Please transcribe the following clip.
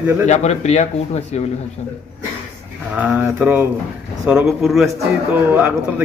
ୟା ପରେ ପ୍ରିୟା କୋଉଠୁ ଆସିବେ ବୋଲି ଭାବୁଛନ୍ତି? ଏଥର ସରଗପୁରରୁ ଆସିଛି ତ ଆଗଥର।